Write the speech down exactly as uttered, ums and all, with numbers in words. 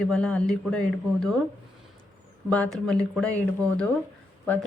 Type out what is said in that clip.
ಇವಲ್ಲ ಅಲ್ಲಿ ಕೂಡ ಇಡ್ಬೋದು, ಬಾತ್ರೂಮಲ್ಲಿ ಕೂಡ ಇಡ್ಬೋದು. ಬಾತ್ರೂಮ್.